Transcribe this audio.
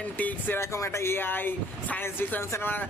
এরকম একটা AI science fiction cinema.